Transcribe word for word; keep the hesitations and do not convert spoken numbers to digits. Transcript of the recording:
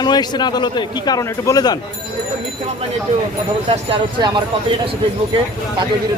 কেন এসেছেন আদালতে, কি কারণে একটু বলে যান। মিথ্যে মামলা নিয়ে একটু কথা বলতে আসছে, আর হচ্ছে আমার কপিরাইট আছে ফেসবুকে, তাদের বিরুদ্ধে।